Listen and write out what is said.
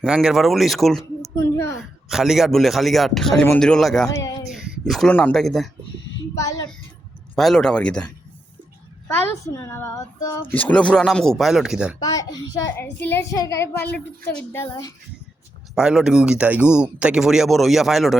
গাঙ্গের পাড় বলে স্কুল। কালীঘাট বলে, কালীঘাট, কালী মন্দিরর লাগা। স্কুলর নামটা কিতা? পাইলট। পাইলট আবার কিতা? পাইলট শুনো না বাবা, তো। স্কুলর পুরা নাম কও, পাইলট কিতা? সিলেট সরকারি পাইলট উচ্চ বিদ্যালয়। পাইলট ইগু কিতা? ইগু থাকি পড়িয়া বড় অইয়া পাইলট।